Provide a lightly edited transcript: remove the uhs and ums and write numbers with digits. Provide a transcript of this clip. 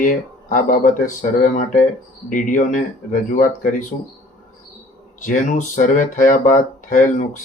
આ બાબતે સર્વે માટે ડીડીઓને રજૂઆત કરીશું, જેનું સર્વે થયા બાદ થયેલ નુકસાન.